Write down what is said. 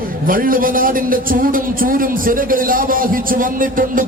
വള്ളുവനാടിന്റെ ചൂടും ചൂരും സിരകളിൽ ആവാഹിച്ചു വന്നിട്ടുണ്ട്.